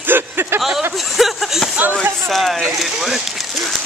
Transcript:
So excited. What?